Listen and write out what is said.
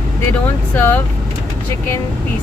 They don't serve chicken pieces.